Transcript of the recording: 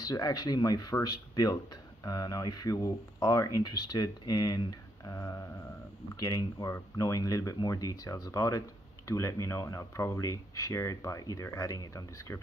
This is actually my first build. Now if you are interested in getting or knowing a little bit more details about it, do let me know and I'll probably share it by either adding it on description.